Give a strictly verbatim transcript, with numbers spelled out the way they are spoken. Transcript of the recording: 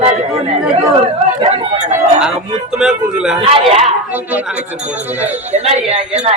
நாங்க முத்தமே கொடுக்கல. ஆக்ஷன் போடுங்க. என்ன என்ன?